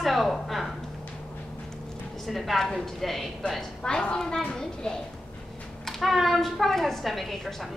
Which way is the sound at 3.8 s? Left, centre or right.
Centre.